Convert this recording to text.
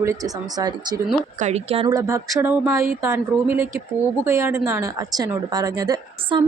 വിളിച്ച് സംസാരിച്ചിരുന്നു. കഴിക്കാനുള്ള ഭക്ഷണവുമായി താൻ റൂമിലേക്ക് പോവുകയാണെന്നാണ് അച്ഛനോട് പറഞ്ഞത്.